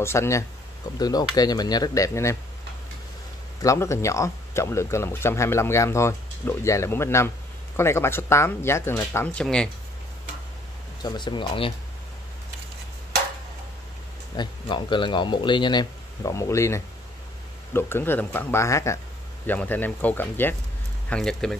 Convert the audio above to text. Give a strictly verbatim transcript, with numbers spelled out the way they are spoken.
Xanh nha, cũng tương đối ok nha mình nha, rất đẹp nha anh em. Lóng rất là nhỏ, trọng lượng cần là một trăm hai mươi lăm gam thôi, độ dài là bốn mét năm. Con này có mã số tám, giá cần là tám trăm ngàn. Cho mình xem ngọn nha. Đây, ngọn cần là ngọn một ly nha anh em, ngọn một ly này. Độ cứng rơi tầm khoảng ba h ạ. À. Giờ mình thấy anh em câu cảm giác hàng Nhật thì mình.